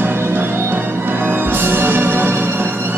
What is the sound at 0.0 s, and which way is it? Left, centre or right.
Music, right.